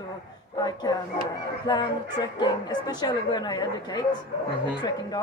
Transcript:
I can plan trekking, especially when I educate trekking.